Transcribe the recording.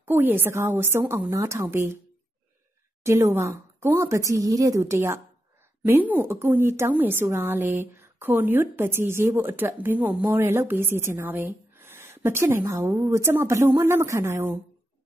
ကိုယ့်ရဲ့စကားကိုဆုံးအောင်နားထောင်ပြီးဒီလိုပါကိုကပကြီးရေးတဲ့သူတယောက်မင်းကိုအကူအညီတောင်းမယ်ဆိုတာကလေခွန်ယုတ်ပကြီးရေးဖို့အတွက်မင်းကိုမော်ဒယ်လုပ်ပေးစီချင်တာပဲ။မဖြစ်နိုင်ပါဘူး၊ကျမဘလို့မှလက်မခံနိုင်ဘူး။